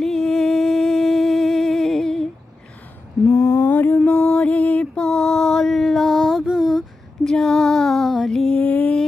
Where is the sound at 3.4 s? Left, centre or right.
Left.